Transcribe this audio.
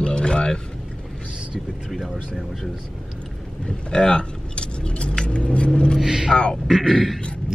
Low life. Stupid $3 sandwiches. Yeah. Ow.